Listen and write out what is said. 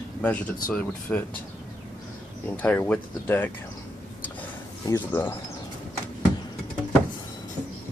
Measured it so it would fit the entire width of the deck. These are the